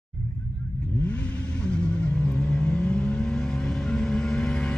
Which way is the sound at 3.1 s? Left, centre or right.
Centre.